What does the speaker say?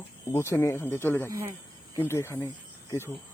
গুছিয়ে নিয়ে এখান থেকে চলে যাই। হ্যাঁ। কিন্তু এখানে কিছু।